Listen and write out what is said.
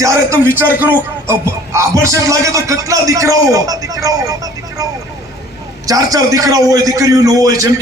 ત્યારે તમે વિચાર કરો, આભડછેટ લાગે તો કેટલા દીકરાઓ, ચાર ચાર દીકરાઓ હોય, દીકરીઓ ન હોય, જેમ.